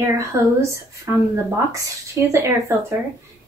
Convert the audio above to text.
Air hose from the box to the air filter.